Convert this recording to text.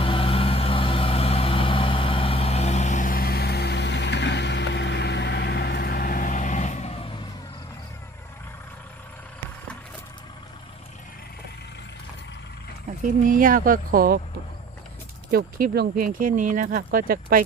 คลิปนี้ย่าก็ขอ จบคลิปลงเพียงแค่นี้นะคะ ก็จะไป